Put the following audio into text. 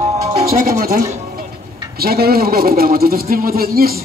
Ushaka moto? Ushaka ubuhe bwoko bwa moto? Dufite moto nyinshi.